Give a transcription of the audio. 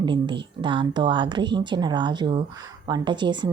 దాంతో ఆగ్రహించిన రాజు వంట చేసిన.